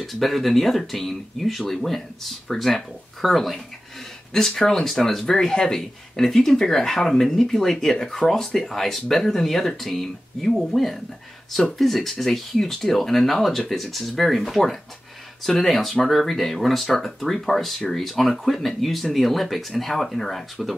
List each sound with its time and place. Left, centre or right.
0.0 s speech: centre